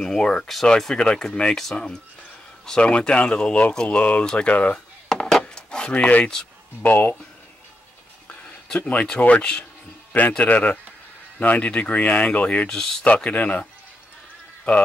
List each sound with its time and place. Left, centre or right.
0.0 s speech: centre
5.1 s a sound: centre; by 6.3 s left
6.8 s speech: left
8.6 s speech: centre